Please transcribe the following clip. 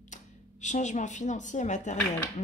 Changement financier et matériel.